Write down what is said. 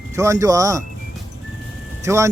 좋아, 안 좋아? 좋아, 안